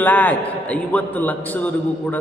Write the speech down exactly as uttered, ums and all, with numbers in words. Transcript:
Lac, ಐವತ್ತು ಲಕ್ಷದವರೆಗೂ ಕೂಡ.